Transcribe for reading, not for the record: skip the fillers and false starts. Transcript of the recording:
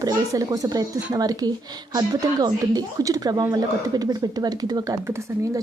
ప్రవేశాల కోసం ప్రయత్నిస్తున్న వారికి అద్భుతంగా ఉంటుంది. కుజుడి ప్రభావం వల్ల కొత్త పెట్టుబడి పెట్టే వారికి ఇది ఒక అద్భుత సమయంగా.